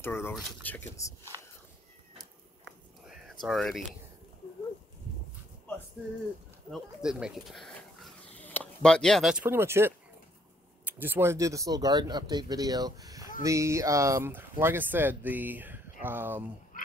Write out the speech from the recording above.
Throw it over to the chickens. It's already busted. Nope, didn't make it. But yeah, that's pretty much it. Just wanted to do this little garden update video. The like I said, the